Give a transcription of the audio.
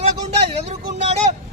ఎదుర్కొన్నాడు.